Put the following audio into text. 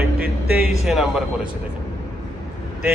একটি 23-এ নাম্বার করেছে, দেখেন।